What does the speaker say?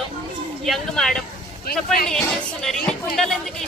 Young madam, చెప్పండి, ఏం చేస్తున్నారు? ఇన్ని కుండలు ఎందుకు?